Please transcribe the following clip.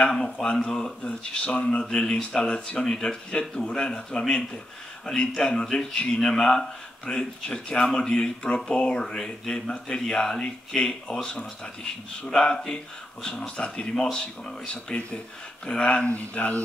Quando ci sono delle installazioni di architettura e naturalmente all'interno del cinema cerchiamo di riproporre dei materiali che o sono stati censurati o sono stati rimossi, come voi sapete, per anni.